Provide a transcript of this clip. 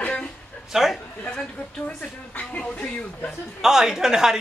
Sorry? You haven't got toys, I don't know how to use them. Oh, you don't know how to